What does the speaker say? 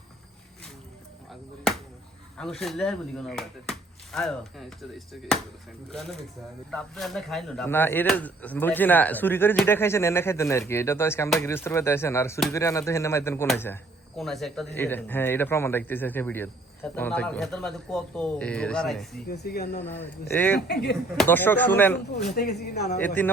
আঙুর শরীরে হইব নি কোনো আবার? আয়ো। ডাব তো এমনি খাই না, ডাব। না, এটা বুঝছি না, চুরি করে যেটা খাইছেন এনে খাইতেন না আর কি। এটা তো আজকে আমরা গৃহস্থের বাড়িতে আছেন, আর চুরি করে আনা তো হেনে মাইতেন কোন আছে? কোন আছে একটা দিয়ে। এটা হ্যাঁ, এটা প্রমাণ রাখতেছে আজকে ভিডিও। খেতের নানার খেতের মধ্যে কত রোগা রাখছি। এ দর্শক শুনেন, এ তিন।